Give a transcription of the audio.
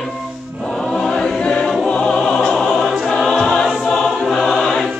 By the waters of life.